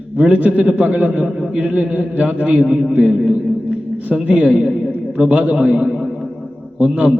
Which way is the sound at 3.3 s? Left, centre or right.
Right.